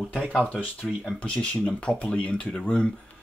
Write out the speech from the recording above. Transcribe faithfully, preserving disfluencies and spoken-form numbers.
Take out those three and position them properly into the room.